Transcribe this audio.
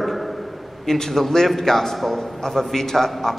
Into the lived gospel of a vita.